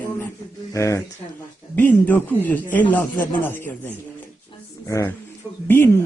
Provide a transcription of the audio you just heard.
Ben. Evet. 1956'da ben askerden geldim. Evet.